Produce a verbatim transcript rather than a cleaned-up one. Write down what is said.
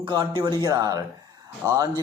காட்டி வருகிறார். ஆஞ்ச.